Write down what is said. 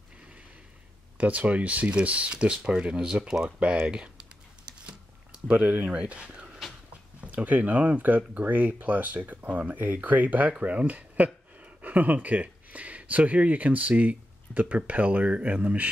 That's why you see this part in a Ziploc bag. But at any rate, okay, now I've got gray plastic on a gray background. Okay, so here you can see the propeller and the